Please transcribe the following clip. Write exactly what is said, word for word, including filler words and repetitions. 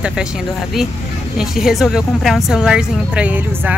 A festinha do Ravi, a gente resolveu comprar um celularzinho pra ele usar.